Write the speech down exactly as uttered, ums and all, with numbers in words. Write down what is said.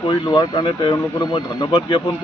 কৰি লোৱাৰ কাৰণে তেওঁলোকলৈ মই ধন্যবাদ জ্ঞাপন।